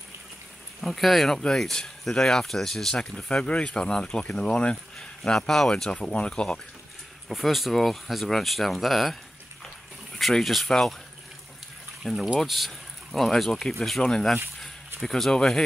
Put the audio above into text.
Okay, an update the day after. This is the 2nd of February, it's about 9 o'clock in the morning, and our power went off at 1 o'clock. Well, first of all, there's a branch down there. A tree just fell in the woods. Well, I might as well keep this running then, because over here